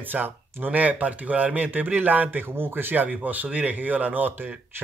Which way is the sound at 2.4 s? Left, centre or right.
Right.